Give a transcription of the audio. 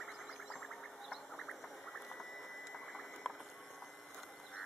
(no speech)